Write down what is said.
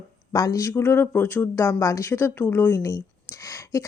বালিশগুলোরও প্রচুর দাম, বালিশে তো তুলোই নেই।